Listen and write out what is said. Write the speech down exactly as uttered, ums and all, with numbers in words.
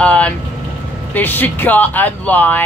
Um, they should go online.